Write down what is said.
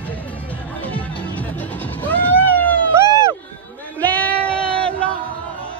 Lela.